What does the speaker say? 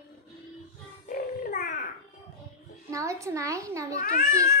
Now it's night. Now we can see.